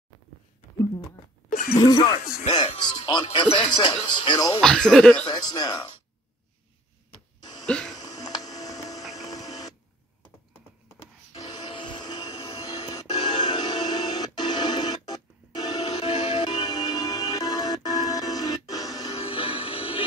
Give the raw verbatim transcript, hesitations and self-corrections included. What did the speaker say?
Starts next on F X X and always on F X Now.